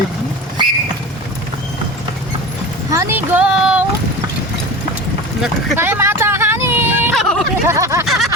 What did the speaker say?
Honey, go! Kaya mata, honey!